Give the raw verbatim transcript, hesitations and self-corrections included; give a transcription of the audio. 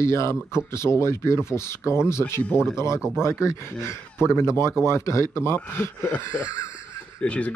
Um, cooked us all these beautiful scones that she bought at the local bakery. Yeah. Put them in the microwave to heat them up. Yeah, she's a